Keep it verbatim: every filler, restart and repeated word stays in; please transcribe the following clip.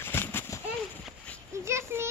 And you just need